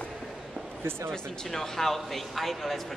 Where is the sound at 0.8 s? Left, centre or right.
Right.